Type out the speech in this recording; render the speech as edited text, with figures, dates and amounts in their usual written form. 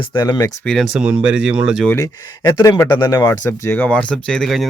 സ്ഥലം, എക്സ്പീരിയൻസ്, മുൻപരിചയമുള്ള ജോലി എത്രയും പെട്ടെന്ന് തന്നെ വാട്സപ്പ് ചെയ്യുക. വാട്സപ്പ് ചെയ്ത് കഴിഞ്ഞ്.